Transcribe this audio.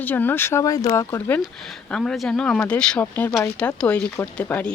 জন্য সবাই দোয়া করবেন, আমরা যেন আমাদের স্বপ্নের বাড়িটা তৈরি করতে পারি।